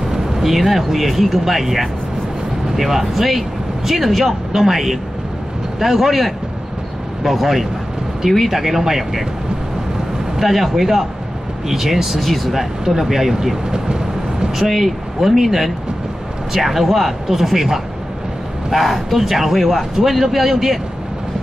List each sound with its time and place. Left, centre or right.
0.1 s speech: centre
10.4 s speech: centre
12.2 s speech: centre
12.5 s speech: centre
13.7 s vehicle: right
14.5 s speech: centre
18.7 s speech: centre